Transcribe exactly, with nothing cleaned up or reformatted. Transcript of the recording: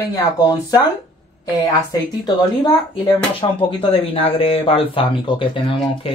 Con sal, eh, aceitito de oliva y le hemos echado un poquito de vinagre balsámico que tenemos que